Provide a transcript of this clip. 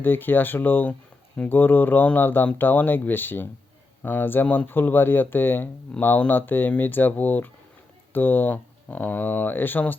দেখি আসলেও গরুর রওনার দামটা অনেক বেশি। যেমন ফুলবাড়িয়াতে, মাওনাতে, মির্জাপুর, তো এ সমস্ত।